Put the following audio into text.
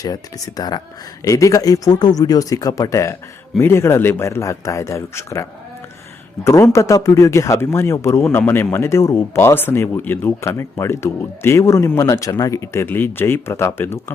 ತಿಳಿಸಿದ್ದಾರೆ. ಇದೀಗ ಈ ಫೋಟೋ ವಿಡಿಯೋ ಸಿಕ್ಕಾಪಟ್ಟೆ ಮೀಡಿಯಾಗಳಲ್ಲಿ ವೈರಲ್ ಆಗ್ತಾ ಇದೆ ವೀಕ್ಷಕರ. ಡ್ರೋನ್ ಪ್ರತಾಪ್ ವಿಡಿಯೋಗೆ ಅಭಿಮಾನಿಯೊಬ್ಬರು "ನಮ್ಮನೆ ಮನೆ ದೇವರು ಬಾಸ್ ನೀವು" ಎಂದು ಕಮೆಂಟ್ ಮಾಡಿದ್ದು, "ದೇವರು ನಿಮ್ಮನ್ನ ಚೆನ್ನಾಗಿ ಇಟ್ಟಿರಲಿ, ಜೈ ಪ್ರತಾಪ್" ಎಂದು.